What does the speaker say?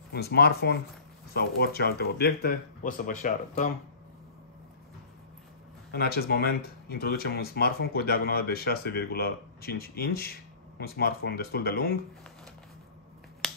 Un smartphone sau orice alte obiecte. O să vă și arătăm. În acest moment introducem un smartphone cu o diagonală de 6,5 inch, un smartphone destul de lung.